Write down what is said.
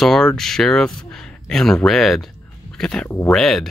Sarge, Sheriff, and Red. Look at that red.